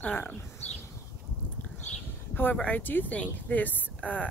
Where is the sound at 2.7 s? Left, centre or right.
Left.